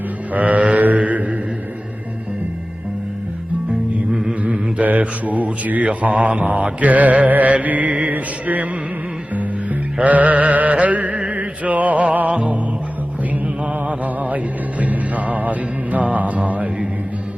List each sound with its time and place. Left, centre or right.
0.3 s mantra: right
4.1 s a sound: centre
4.4 s mantra: right
6.8 s music: right
10.0 s chant: right
11.3 s music: right
13.8 s music: right